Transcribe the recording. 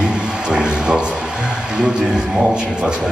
Поездов. Люди молча подходили.